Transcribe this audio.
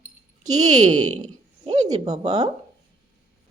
কি? এই যে বাবা।